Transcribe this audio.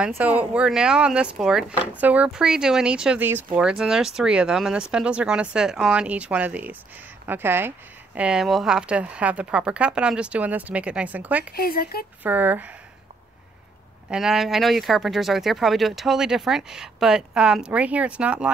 And so we're now on this board. So we're pre-doing each of these boards, and there's three of them, and the spindles are going to sit on each one of these. Okay? And we'll have to have the proper cut, but I'm just doing this to make it nice and quick. Hey, is that good? And I know you carpenters out there probably do it totally different, but right here it's not lined.